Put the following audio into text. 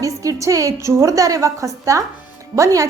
Biscuit છે એ જોરદાર એવા ખસ્તા બન્યા.